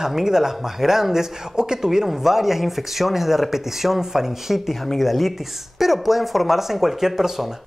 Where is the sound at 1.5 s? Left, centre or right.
Right.